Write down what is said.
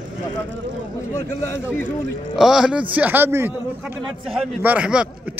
تبارك الله على الزيتوني. أهلا سي حميد. تقدم عند سي حميد. مرحبا.